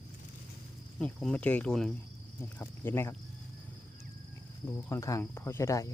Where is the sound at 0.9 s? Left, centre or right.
Centre.